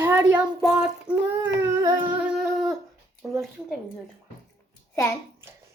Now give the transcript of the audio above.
Her yan batmış. Bunları kim temizliyor acaba? Sen.